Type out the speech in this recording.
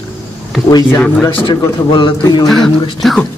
ওই যে আম গাছটার কথা বললা তুমি, ওই আম গাছটা। দেখো।